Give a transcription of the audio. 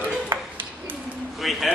Can we